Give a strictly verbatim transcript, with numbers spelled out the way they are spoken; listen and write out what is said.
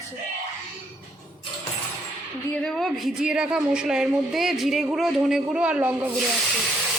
দিয়ে দেবো ভিজিয়ে রাখা মশলা, এর মধ্যে জিরে গুঁড়ো, ধনে গুঁড়ো আর লঙ্কা গুঁড়ো আছে।